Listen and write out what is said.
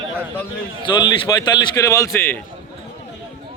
40-45 করে বলছে।